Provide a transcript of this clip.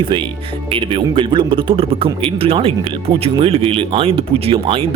எனவே உங்கள் விளம்பர தொடர்புக்கும் இன்று அழையுங்கள் 077 505.